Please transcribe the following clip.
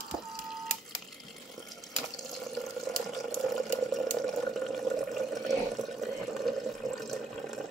(no speech)